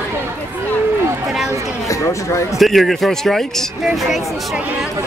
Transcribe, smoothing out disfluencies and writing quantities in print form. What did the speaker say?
That I was going to throw strikes. That you're going to throw strikes? Throw strikes and strike them out.